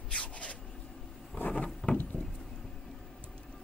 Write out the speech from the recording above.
(no speech)